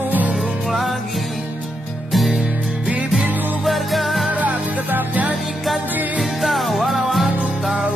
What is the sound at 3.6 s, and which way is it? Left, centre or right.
Music, centre.